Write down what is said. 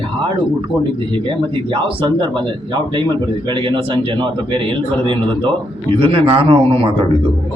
ಹಾಡು ಉಟ್ಕೊಂಡಿದ್ದು ಹೇಗೆ ಮತ್ತು ಇದು ಯಾವ ಸಂದರ್ಭ, ಅಂದರೆ ಯಾವ ಟೈಮಲ್ಲಿ ಬರೆದಿದ್ದು, ಬೆಳಗ್ಗೆನೋ ಸಂಜೆನೋ ಅಥವಾ ಬೇರೆ ಎಲ್ಲಿ ಬರೆದ್ರಿ ಅನ್ನೋದಂತೂ. ಇದನ್ನೇ ನಾನು ಅವನು ಮಾತಾಡಿದ್ದು.